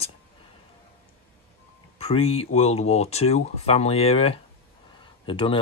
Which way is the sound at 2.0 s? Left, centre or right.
Left.